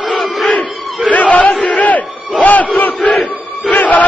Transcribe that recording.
Viva l'Algérie! 1 2 3, viva.